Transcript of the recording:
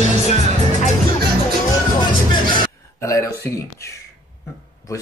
Galera, é o seguinte. Vou